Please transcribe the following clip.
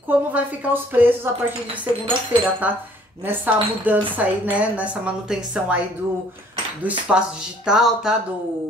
Como vai ficar os preços a partir de segunda-feira, tá? Nessa mudança aí, né? Nessa manutenção aí do espaço digital, tá? Do